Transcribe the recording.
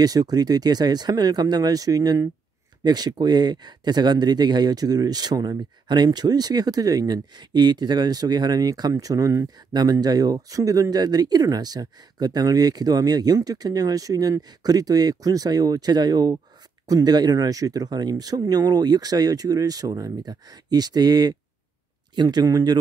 예수 그리스도의 대사의 사명을 감당할 수 있는 멕시코의 대사관들이 되게 하여 주기를 소원합니다. 하나님, 전 세계에 흩어져 있는 이 대사관 속에 하나님이 감춰놓은 남은 자요 숨겨둔 자들이 일어나서 그 땅을 위해 기도하며 영적 전쟁할 수 있는 그리스도의 군사요 제자요 군대가 일어날 수 있도록 하나님 성령으로 역사하여 주기를 소원합니다. 이 시대의 영적 문제로